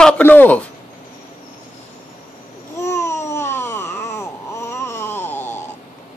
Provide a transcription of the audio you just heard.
Popping off.